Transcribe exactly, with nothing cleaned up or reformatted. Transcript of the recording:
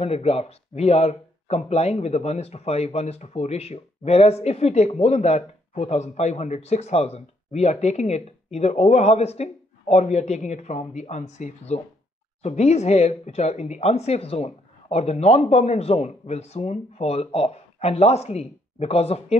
hundred grafts, we are complying with the one is to five, one is to four ratio. Whereas if we take more than that, four thousand five hundred, six thousand, we are taking it either over harvesting or we are taking it from the unsafe zone. So these hair which are in the unsafe zone or the non-permanent zone will soon fall off. And lastly, because of